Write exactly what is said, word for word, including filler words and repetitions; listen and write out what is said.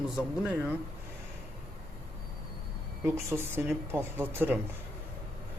Bu ne ya? Yoksa seni patlatırım.